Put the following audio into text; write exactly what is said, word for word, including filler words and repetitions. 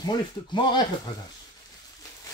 כמו, לפ... כמו רכב חדש.